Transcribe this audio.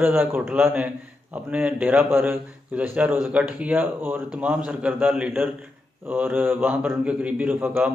रज़ा कोटला ने अपने डेरा पर गुज़श्ता रोज़ इकट्ठ किया और तमाम सरकर्दा लीडर और वहाँ पर उनके करीबी रफ़क़ा।